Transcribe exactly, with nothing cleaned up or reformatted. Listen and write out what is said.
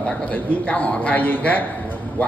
Ta có thể khuyến cáo họ thay dây khác. Hoặc.